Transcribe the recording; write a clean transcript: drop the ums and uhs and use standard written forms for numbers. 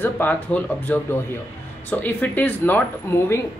A path hole observed over here. So if it is not moving